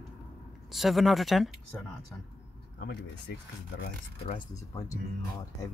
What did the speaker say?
7 out of 10. 7 out of 10. I'm gonna give it a 6 because of the rice. The rice disappointed me. Hard, heavy.